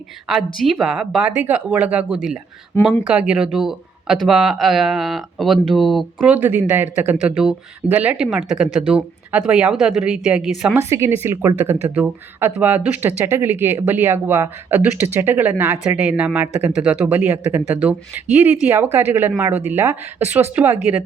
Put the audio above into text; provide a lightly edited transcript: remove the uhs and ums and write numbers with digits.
ಆ ಜೀವ ಬಾಧೆಗೆ ಒಳಗಾಗೋದಿಲ್ಲ. ಮಂಕಾಗಿರೋದು ಅಥವಾ ಒಂದು ಕ್ರೋಧದಿಂದ ಇರ್ತಕ್ಕಂಥದ್ದು, ಗಲಾಟೆ ಮಾಡ್ತಕ್ಕಂಥದ್ದು, ಅಥವಾ ಯಾವುದಾದ್ರೂ ರೀತಿಯಾಗಿ ಸಮಸ್ಯೆಗೆ ಸಿಲುಕೊಳ್ತಕ್ಕಂಥದ್ದು, ಅಥವಾ ದುಷ್ಟ ಚಟಗಳಿಗೆ ಬಲಿಯಾಗುವ, ದುಷ್ಟ ಚಟಗಳನ್ನು ಆಚರಣೆಯನ್ನು ಮಾಡ್ತಕ್ಕಂಥದ್ದು ಅಥವಾ ಬಲಿಯಾಗ್ತಕ್ಕಂಥದ್ದು, ಈ ರೀತಿ ಯಾವ ಕಾರ್ಯಗಳನ್ನು ಮಾಡೋದಿಲ್ಲ, ಸ್ವಸ್ಥವಾಗಿರುತ್ತೆ.